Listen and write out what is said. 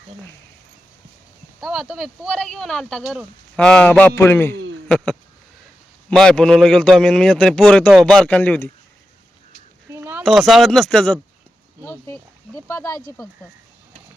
तेव्हा तुम्ही पोरं घेऊन आलता घरून. हा, बापून मी माय पण गेलतो आम्ही आणि मी येताना पोरं तेव्हा बारक आणली होती. ती ना. तेव्हा साळत नसत्या जात. नव्हती, दीपा जायची फक्त.